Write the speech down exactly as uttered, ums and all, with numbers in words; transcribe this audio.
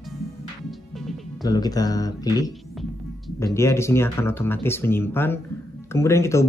Lalu kita pilih, dan dia di sini akan otomatis menyimpan. Kemudian kita ubah.